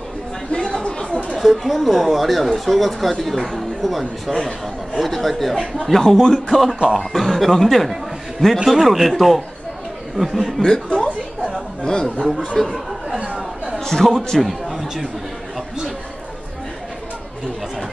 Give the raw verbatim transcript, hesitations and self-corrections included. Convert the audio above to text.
それ今度あれやで、正月帰ってきた時に小判にしたらなあかんから置いて帰ってや。いや、置い変わるか。なんでやねん。ネット見ろ、ネット。ネット？何やねん、ブログしてんの？違うっちゅうねん。 YouTube にアップしてる動画サイト。